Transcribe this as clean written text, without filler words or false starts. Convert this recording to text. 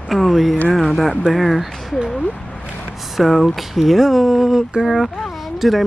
Oh yeah, that bear. So cute, girl. Do they